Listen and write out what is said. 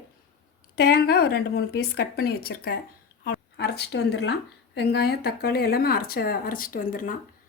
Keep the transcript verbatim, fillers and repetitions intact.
தேங்காய் ஒரு ரெண்டு மூணு பீஸ் கட் பண்ணி வச்சுருக்கேன். அரைச்சிட்டு வந்துடலாம். வெங்காயம், தக்காளி எல்லாமே அரைச்ச அரைச்சிட்டு வந்துடலாம்.